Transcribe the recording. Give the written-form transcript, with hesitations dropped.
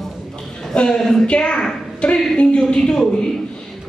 Che ha tre inghiottitoi.